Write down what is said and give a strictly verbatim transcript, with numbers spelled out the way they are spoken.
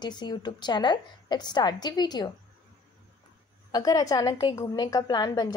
T C YouTube channel. Let's start the video. अगर अचानक कहीं घूमने का प्लान बन।